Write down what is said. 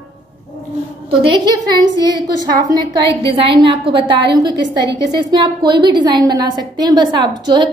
तो देखिए फ्रेंड्स, ये कुछ हाफ नेक का एक डिज़ाइन मैं आपको बता रही हूँ कि किस तरीके से इसमें आप कोई भी डिज़ाइन बना सकते हैं। बस आप जो है